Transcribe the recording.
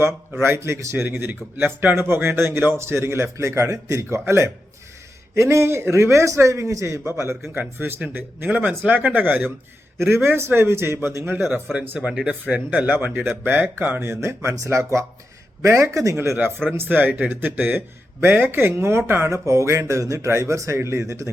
റൈറ്റിലേക്ക് സ്റ്റിയറിംഗ് തിരിക്കും. ലെഫ്റ്റാണ് പോകേണ്ടതെങ്കിലോ സ്റ്റിയറിംഗ് ലെഫ്റ്റിലേക്കാണ് തിരിക്കുക, അല്ലേ? ഇനി റിവേഴ്സ് ഡ്രൈവിംഗ് ചെയ്യുമ്പോൾ പലർക്കും കൺഫ്യൂഷൻ ഉണ്ട്. നിങ്ങൾ മനസ്സിലാക്കേണ്ട കാര്യം, റിവേഴ്സ് ഡ്രൈവ് ചെയ്യുമ്പോൾ നിങ്ങളുടെ റെഫറൻസ് വണ്ടിയുടെ ഫ്രണ്ട് അല്ല, വണ്ടിയുടെ ബാക്ക് ആണ് എന്ന് മനസ്സിലാക്കുക. ബാക്ക് നിങ്ങൾ റെഫറൻസ് ആയിട്ട് എടുത്തിട്ട് ബാക്ക് എങ്ങോട്ടാണ് പോകേണ്ടതെന്ന് ഡ്രൈവർ സൈഡിൽ ഇരുന്നിട്ട്.